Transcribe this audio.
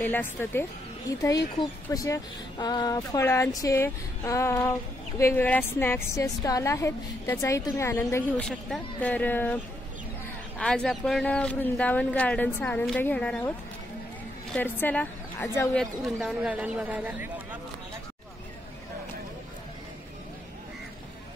असतं ते. इथंही खूप असे फळांचे, वेगवेगळ्या स्नॅक्सचे स्टॉल आहेत, त्याचाही तुम्ही आनंद घेऊ शकता. तर आज आपण वृंदावन गार्डनचा आनंद घेणार आहोत. तर चला जाऊयात वृंदावन गार्डन बघायला.